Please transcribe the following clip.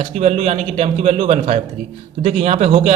X की value यानी कि टेम्प की वैल्यू 153। तो देखिए यहाँ पे हो क्या।